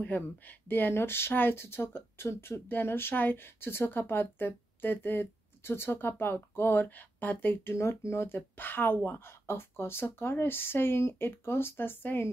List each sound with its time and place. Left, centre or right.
0.0 s speech: left